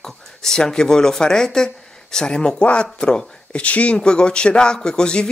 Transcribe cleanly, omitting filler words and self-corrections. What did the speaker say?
Se anche voi lo farete, saremo 4 e 5 gocce d'acqua e così via.